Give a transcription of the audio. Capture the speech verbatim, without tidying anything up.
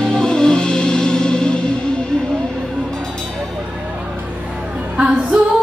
Azul.